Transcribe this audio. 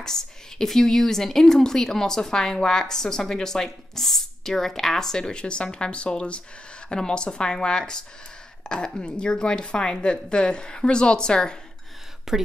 If you use an incomplete emulsifying wax, so something just like stearic acid, which is sometimes sold as an emulsifying wax, you're going to find that the results are pretty